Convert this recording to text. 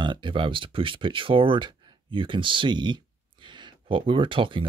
If I was to push the pitch forward, you can see what we were talking